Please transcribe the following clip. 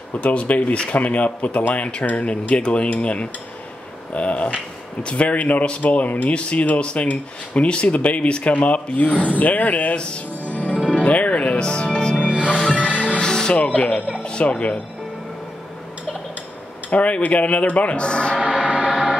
With those babies coming up with the lantern and giggling, and it's very noticeable. And when you see those things, when you see the babies come up, you, there it is. There it is. So good, so good. All right, we got another bonus.